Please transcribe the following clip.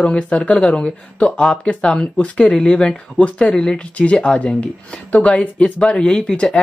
करोगे, सर्कल करोगे तो आपके सामने उसके रिलेवेंट, उससे रिलेटेड चीज़ें आ जाएंगी। तो गाइज इस बार यही फीचर।